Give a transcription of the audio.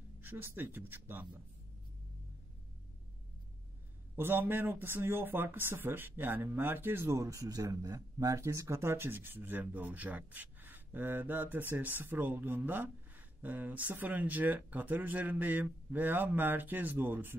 Şurası da 2,5 lambda. O zaman M noktasının yol farkı 0. Yani merkez doğrusu üzerinde, merkezi katar çizgisi üzerinde olacaktır. Delta S 0 olduğunda 0. Katar üzerindeyim veya merkez doğrusu.